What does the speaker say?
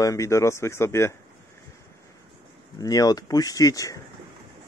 Gołębi dorosłych sobie nie odpuścić.